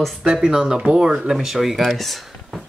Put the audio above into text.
Stepping on the board, let me show you guys.